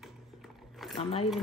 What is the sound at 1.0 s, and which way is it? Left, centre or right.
Music, centre.